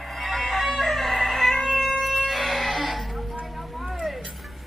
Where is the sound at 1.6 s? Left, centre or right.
Centre.